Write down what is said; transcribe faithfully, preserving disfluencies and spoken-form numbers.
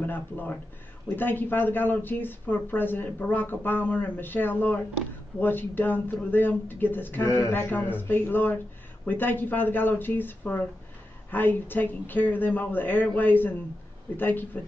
Up, Lord. We thank you, Father God, Lord Jesus, for President Barack Obama and Michelle, Lord, for what you've done through them to get this country back on Yes, yes. its feet, Lord. We thank you, Father God, Lord Jesus, for how you've taken care of them over the airways, and we thank you for